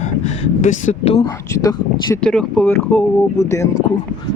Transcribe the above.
Висоту чотирьохповерхового будинку.